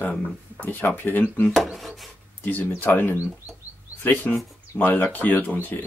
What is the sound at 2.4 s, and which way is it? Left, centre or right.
Speech, left.